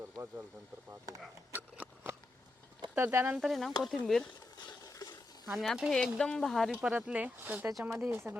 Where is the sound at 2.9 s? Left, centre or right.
Right.